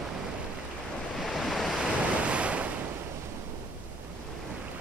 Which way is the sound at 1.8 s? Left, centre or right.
Centre.